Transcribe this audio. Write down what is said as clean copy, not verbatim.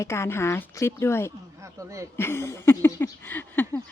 การหาคลิปด้วย หาตัวเลขกับ FC.